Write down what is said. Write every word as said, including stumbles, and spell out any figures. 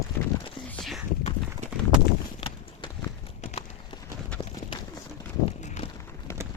Arkadaşlar.